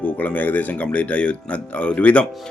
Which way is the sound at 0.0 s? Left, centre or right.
Left.